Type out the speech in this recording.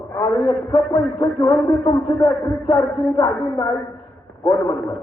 अरे, इतकं पैसे घेऊन बी तुमची बॅटरी चार्जिंग झाली नाही. कोण म्हणलं?